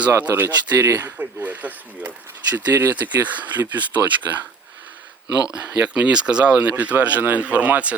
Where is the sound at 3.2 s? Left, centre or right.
Right.